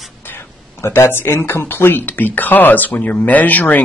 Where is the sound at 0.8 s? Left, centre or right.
Left.